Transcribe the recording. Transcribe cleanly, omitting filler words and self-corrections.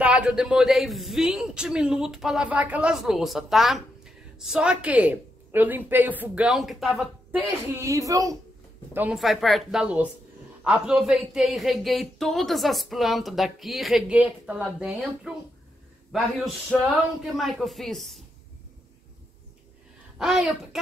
Eu demorei 20 minutos pra lavar aquelas louças, tá? Só que eu limpei o fogão, que tava terrível, então não faz parte da louça. Aproveitei e reguei todas as plantas daqui, reguei a que tá lá dentro, varri o chão, o que mais que eu fiz? Ah, eu